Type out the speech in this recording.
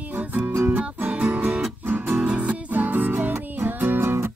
This is Australia.